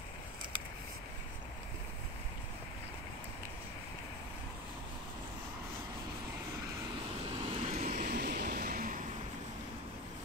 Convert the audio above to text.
(no speech)